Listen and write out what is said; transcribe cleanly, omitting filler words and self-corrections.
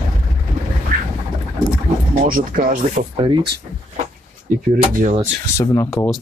Может каждый повторить и переделать. Особенно у кого.